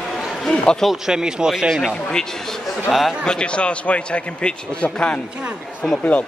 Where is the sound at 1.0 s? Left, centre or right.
Centre.